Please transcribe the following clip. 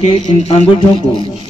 के इन अंगूठों को।